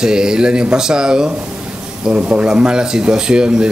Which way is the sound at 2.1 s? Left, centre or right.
Right.